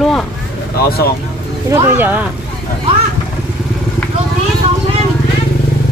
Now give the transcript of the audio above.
Luôn. Ao xong. Cái đó bây giờ à?